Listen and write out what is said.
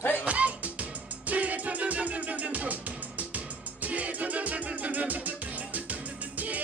Hey!